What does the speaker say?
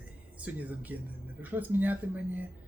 Сьогодні замки не прийшлось міняти мені.